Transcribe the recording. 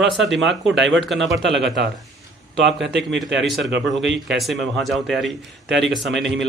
सा दिमाग को डाइवर्ट करना पड़ता लगातार। तो आप कहते हैं कि मेरी तैयारी सर गड़बड़ हो गई, कैसे मैं वहाँ जाऊँ, तैयारी का समय नहीं मिला।